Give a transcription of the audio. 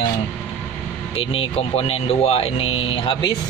Ini komponen dua ini habis.